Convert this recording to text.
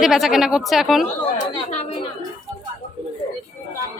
বেচা কেনা করছে এখন।